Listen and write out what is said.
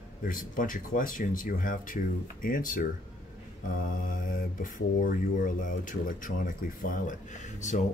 There's a bunch of questions you have to answer before you are allowed to electronically file it. So